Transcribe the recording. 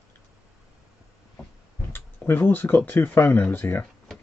We've also got two phonos here.